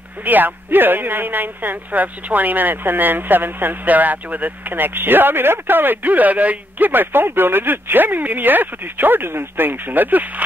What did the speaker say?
Yeah. Yeah, 99 cents for up to 20 minutes, and then 7 cents thereafter with a connection. Yeah, I mean, every time I do that, I get my phone bill, and they're just jamming me in the ass with these charges and things, and I just...